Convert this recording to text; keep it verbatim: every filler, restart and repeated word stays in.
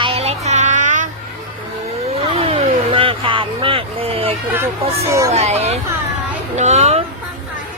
อะไรคะ อืมน่าทานมากเลย คุณครูก็สวย เนาะ